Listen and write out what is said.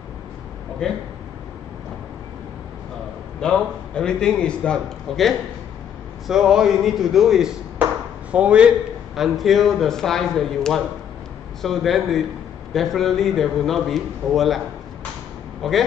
Okay. Now everything is done. Okay. So all you need to do is fold it until the size that you want. So then definitely there will not be overlap. Okay.